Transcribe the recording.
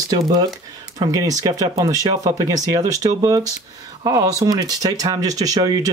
Steelbook from getting scuffed up on the shelf up against the other steelbooks. I also wanted to take time just to show you